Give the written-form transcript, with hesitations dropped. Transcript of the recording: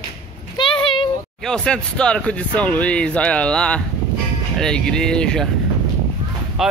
Aqui é o Centro Histórico de São Luís, olha lá. Olha a igreja.